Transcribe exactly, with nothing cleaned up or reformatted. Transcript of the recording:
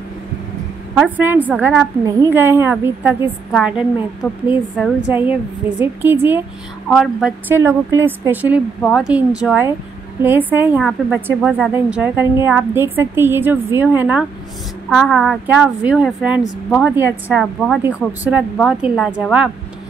और फ्रेंड्स, अगर आप नहीं गए हैं अभी तक इस गार्डन में तो प्लीज़ ज़रूर जाइए, विज़िट कीजिए। और बच्चे लोगों के लिए स्पेशली बहुत ही इंजॉय प्लेस है, यहाँ पे बच्चे बहुत ज़्यादा इंजॉय करेंगे। आप देख सकते हैं ये जो व्यू है ना, हाँ हाँ क्या व्यू है फ्रेंड्स, बहुत ही अच्छा, बहुत ही खूबसूरत, बहुत ही लाजवाब।